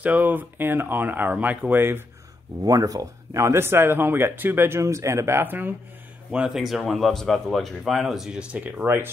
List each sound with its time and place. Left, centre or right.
0.0 s speech: right
2.6 s speech: right
6.3 s speech: centre
6.6 s speech: centre; by 8.9 s right